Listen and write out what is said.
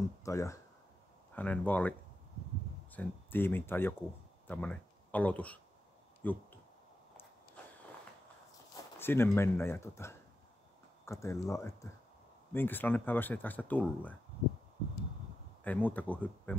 Ja hänen vaali sen tiimin tai joku tämmönen aloitusjuttu. Sinne mennään ja katsellaan, että minkälainen päivä se tästä tulee. Ei muuta kuin hyppää.